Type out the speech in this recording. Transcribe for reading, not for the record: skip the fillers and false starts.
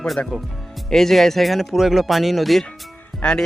একবার দেখো, এই যে গাইস এখানে পুরো এগুলো পানি নদীর। অ্যান্ড।